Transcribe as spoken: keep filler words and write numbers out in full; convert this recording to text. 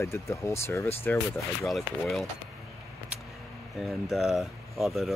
I did the whole service there with the hydraulic oil and uh, all that.